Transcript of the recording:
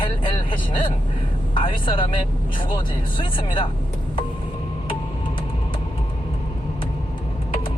벨 해시는 아위 사람의 주거지일 수 있습니다.